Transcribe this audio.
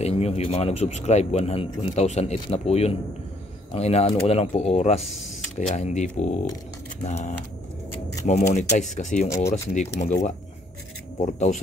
Inyo, yung mga nag-subscribe, 1,008 na po yun. Ang inaano ko na lang po oras, kaya hindi po na mo-monetize kasi yung oras hindi ko magawa. 4,000.